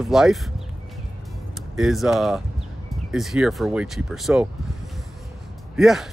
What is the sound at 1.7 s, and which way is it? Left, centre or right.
Speech, centre.